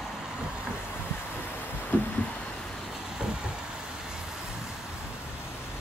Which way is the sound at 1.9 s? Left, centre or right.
Left.